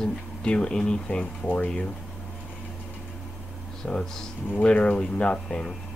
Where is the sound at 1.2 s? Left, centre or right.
Left.